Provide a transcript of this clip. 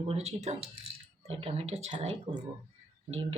করেছি তো, তাই টমেটো ছাড়াই করব। ডিমটা।